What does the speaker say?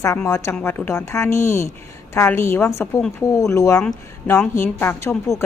สามหมอจังหวัดอุดรธานี ท่าลี่ วังสะพุง ภูหลวง หนองหิน ปากชม ภูกระ